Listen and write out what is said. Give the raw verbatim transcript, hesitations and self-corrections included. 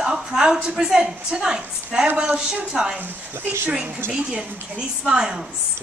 Are proud to present tonight's Farewell Showtime, featuring comedian Kenny Smiles.